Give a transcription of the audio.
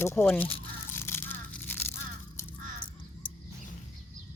ทุกคน